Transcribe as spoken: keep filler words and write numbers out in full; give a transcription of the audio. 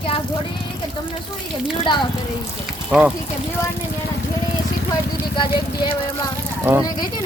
કે આ ઘોડી કે તમને શું ઈ કે બીવડાવા કરે ઈ કે. હા. પછી કે બીવાને ને એને ઝીણી શીખવાડી દીધી કે આજે એક દી આવ્યો એમાં હા. ભૂલી ગઈ હતી.